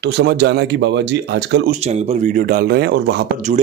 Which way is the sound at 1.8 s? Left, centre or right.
Right.